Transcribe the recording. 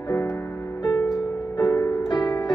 (no speech)